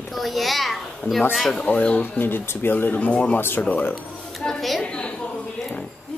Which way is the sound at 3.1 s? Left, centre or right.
Left.